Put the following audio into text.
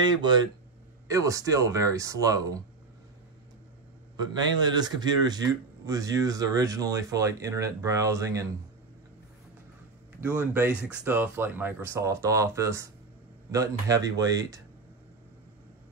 But it was still very slow. But mainly this computer was used originally for like internet browsing and doing basic stuff like Microsoft Office, nothing heavyweight.